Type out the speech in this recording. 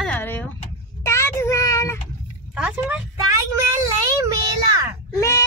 जा रहे हो? ताजमहल। ताजमहल? ताजमहल नहीं, मेला।